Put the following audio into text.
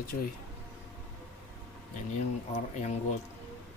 Cuy. Nah, ini yang gold.